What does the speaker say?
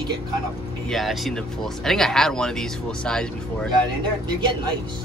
Get kind of big. Yeah, I've seen them full. I think I had one of these full size before. Yeah, and they get nice.